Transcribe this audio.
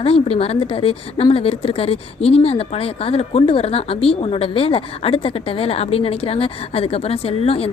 தான் இப்படி மறந்துட்டாரு, நம்மளை வெறுத்திருக்காரு, இனிமேல் அந்த பழைய காதலை கொண்டு வரதான் அபி உன்னோட வேலை, அடுத்த கட்ட வேலை அப்படின்னு நினைக்கிறாங்க. அதுக்கப்புறம் செல்லம் என்.